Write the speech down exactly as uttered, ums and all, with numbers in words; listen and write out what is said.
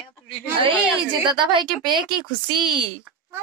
এই যে দাদা ভাইকে পেয়ে কি খুশি।